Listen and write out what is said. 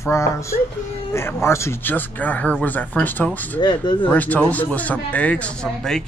Fries. And Marcy just got her, what is that, French toast? Yeah, French toast with some eggs and some bacon.